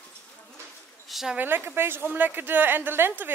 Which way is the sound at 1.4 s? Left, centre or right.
Right.